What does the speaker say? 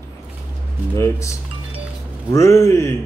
Next ring.